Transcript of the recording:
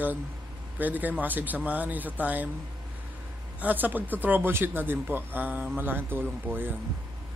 Pwede kayo makasave sa money, sa time, at sa pagto-troubleshoot na din po. Malaking tulong po yun.